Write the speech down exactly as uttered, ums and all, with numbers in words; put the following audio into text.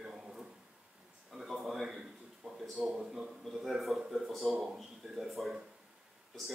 Mmorru. Għandek ħafna ħin li tpakkja sewwa, meta terfa' terfa' sewwa, mhux li tgħid erfajt. Just.